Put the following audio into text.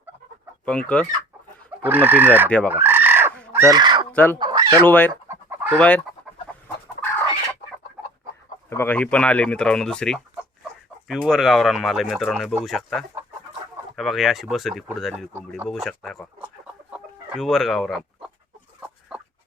पंख पूर्ण पिंजऱ्यात द्या बघा. चल चल चल, हो बाहेर, हो बाहेर. हे बघा, ही पण आले मित्रांनो दुसरी. प्युअर गावरान माल आहे मित्रांनो, हे बघू शकता. हे बघा, ही अशी बसती कुठं झालेली कोंबडी बघू शकता का, प्युअर गावरान.